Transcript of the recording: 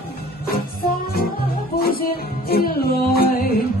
Saapuisin illoin.